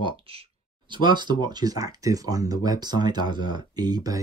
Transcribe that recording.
Watch. So whilst the watch is active on the website, either eBay